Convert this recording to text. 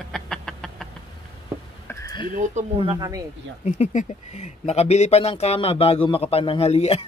Ginutom muna kami. Nakabili pa ng kama bago makapananghalian.